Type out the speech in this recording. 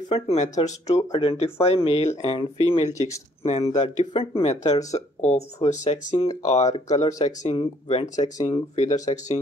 Different methods to identify male and female chicks, and the different methods of sexing are color sexing, vent sexing, feather sexing.